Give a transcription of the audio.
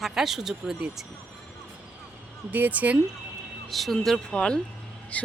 থাকার সুযোগ করে দিয়েছেন সুন্দর ফল।